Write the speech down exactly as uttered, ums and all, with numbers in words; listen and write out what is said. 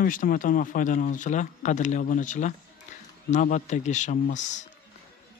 Ijtimoiy tarmoq foydalanuvchilar, qadrli obunachilar, navbatdagi ishimiz.